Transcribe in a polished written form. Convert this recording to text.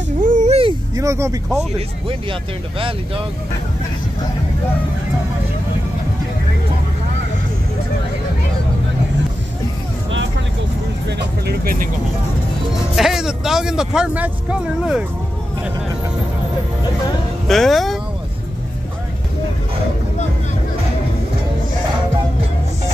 Woo-wee. You know it's gonna be cold. Shit, it's windy out there in the valley, dog. I'll probably go cruise right now for a little bit and then go home. Hey, the dog in the car match color, look. Hey?